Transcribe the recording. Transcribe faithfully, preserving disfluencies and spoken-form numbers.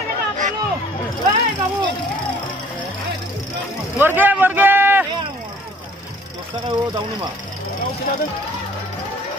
মুরগি মুরগি। দশ টাকা ও দাও না।